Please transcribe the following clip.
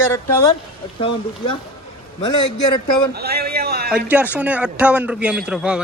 1158, 58 રૂપિયા મળે, 1158. 1158 રૂપિયા મિત્રો ભાવ.